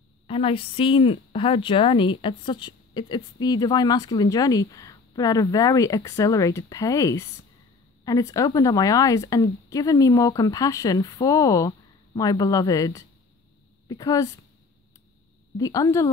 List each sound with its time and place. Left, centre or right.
0.3 s a woman's voice: centre
15.5 s a woman's voice: centre